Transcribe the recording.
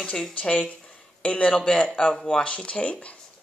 To take a little bit of washi tape.